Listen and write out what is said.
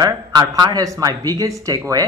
Are perhaps my biggest takeaway.